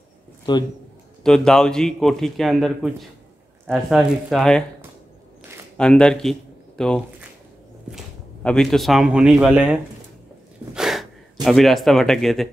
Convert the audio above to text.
तो दाऊजी कोठी के अंदर कुछ ऐसा हिस्सा है अंदर की। तो अभी तो शाम होने ही वाले हैं, अभी रास्ता भटक गए थे।